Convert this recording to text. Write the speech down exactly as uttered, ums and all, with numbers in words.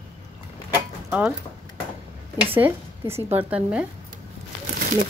और इसे किसी बर्तन में।